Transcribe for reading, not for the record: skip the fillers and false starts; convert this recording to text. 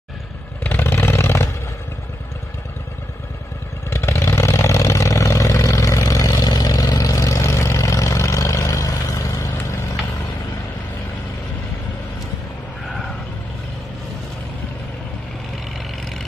(no speech)